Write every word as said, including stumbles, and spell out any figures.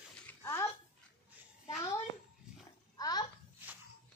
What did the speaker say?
Up, down, up.